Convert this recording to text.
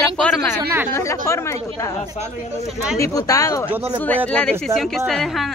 La forma, no es la forma, diputado. Diputado, la decisión que ustedes han